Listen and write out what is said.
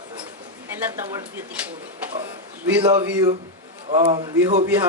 I love the word beautiful. We love you. We hope you have.